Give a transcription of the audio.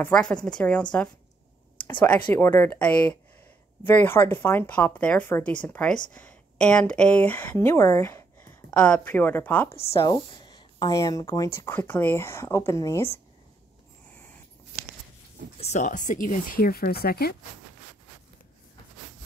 Reference material and stuff. So I actually ordered a very hard to find pop there for a decent price and a newer pre-order pop. So I am going to quickly open these. So I'll sit you guys here for a second.